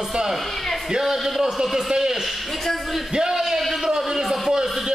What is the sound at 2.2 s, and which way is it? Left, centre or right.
Speech, centre.